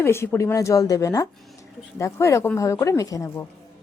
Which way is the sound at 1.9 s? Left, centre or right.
Left.